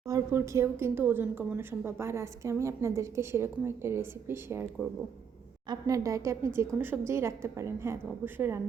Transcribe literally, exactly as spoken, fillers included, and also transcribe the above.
ভরপুর খেয়েও কিন্তু ওজন কমানো সম্ভব। আর আজকে আমি আপনাদেরকে সেরকম একটা রেসিপি শেয়ার করব। আপনার ডায়েটে আপনি যে কোনো সবজিই রাখতে পারেন, হ্যাঁ, তো অবশ্যই রান্না।